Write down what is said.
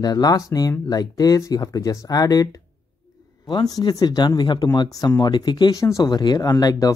The last name like this, you have to just add it. Once this is done, we have to make some modifications over here. Unlike the